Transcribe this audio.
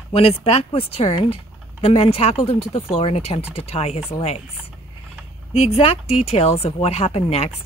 When his back was turned, the men tackled him to the floor and attempted to tie his legs. The exact details of what happened next